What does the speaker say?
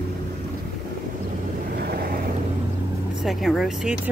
Second row seats